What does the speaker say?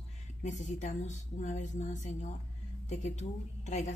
Necesitamos una vez más, Señor, de que tú traigas